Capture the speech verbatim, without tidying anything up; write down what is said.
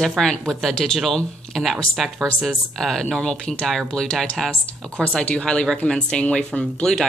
Different with the digital in that respect versus a normal pink dye or blue dye test. Of course, I do highly recommend staying away from blue dye.